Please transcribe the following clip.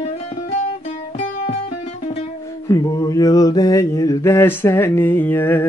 Bu yıl değil de seneye.